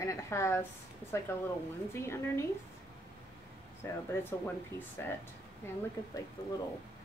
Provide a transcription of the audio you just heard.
And it has, it's like a little onesie underneath. So, but it's a one-piece set. And look at like the little